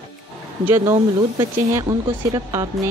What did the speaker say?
जो नौमौलूद बच्चे हैं उनको सिर्फ आपने।